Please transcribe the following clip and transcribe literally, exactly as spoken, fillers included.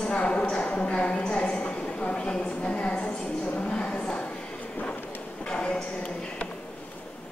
สราวุธจากโครงการวิจัยเศรษฐกิจพอเพียงสำนักงานทรัพย์สินส่วนพระมหากษัตริย์ ขอเรียนเชิญเลยค่ะ